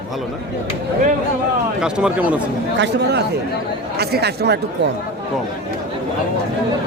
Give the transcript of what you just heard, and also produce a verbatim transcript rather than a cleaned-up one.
ভালো না? কাস্টমার কেমন আছে? কাস্টমারও আছে, আজকে কাস্টমার একটু কম। কম।